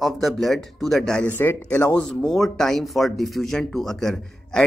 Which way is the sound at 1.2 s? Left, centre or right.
Left.